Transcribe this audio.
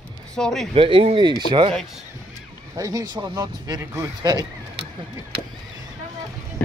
Sorry. The English, huh? Jakes. English are not very good, eh?